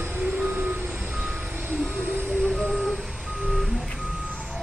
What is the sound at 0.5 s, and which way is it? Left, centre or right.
Reversing beeps, right.